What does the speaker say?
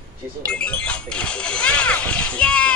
其实我们的花费也是。